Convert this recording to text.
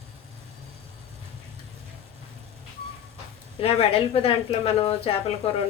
ఇలా వెడల్పు దాంట్లో మనం చేపల కూర.